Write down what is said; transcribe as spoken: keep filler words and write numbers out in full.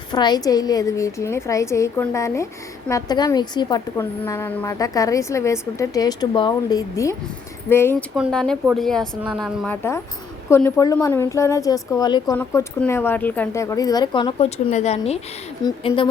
Fry చేయలేదు వీటిని. Fry చేయకుండానే మెత్తగా మిక్సీ పట్టుకుంటున్నాను అనమాట. కర్రీస్లో వేసుకుంటే టేస్ట్ బాగుండిద్ది. వేయించకుండానే పొడి చేస్తున్నాను అనమాట. కొన్ని పొళ్ళు మనం ఇంట్లోనే చేసుకోవాలి, కొనుక్కొచ్చుకునే వాటి కంటే కూడా. ఇదివరకు కొనుక్కొచ్చుకునేదాన్ని. ఇంత.